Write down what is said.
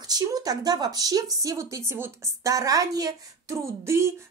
К чему тогда вообще все вот эти вот старания, труды?